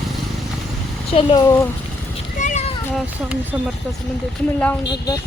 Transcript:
चलो. हा, स्वामी समर्थाचं मंदिर तुम्ही लावूनच बस.